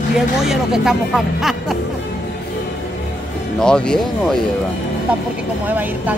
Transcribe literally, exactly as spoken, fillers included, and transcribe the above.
Bien, oye lo que estamos hablando. No, bien, oye, va. Porque como va a ir tan